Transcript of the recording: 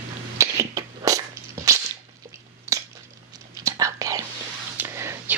Okay. You